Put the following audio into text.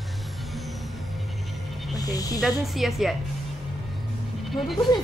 Okay, he doesn't see us yet. No, the person.